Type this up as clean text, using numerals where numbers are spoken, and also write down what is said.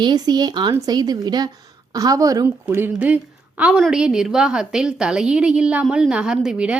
ஏசியை ஆன் செய்துவிட அவரும் குளிர்ந்து அவனுடைய நிர்வாகத்தில் தலையீடு இல்லாமல் நகர்ந்துவிட.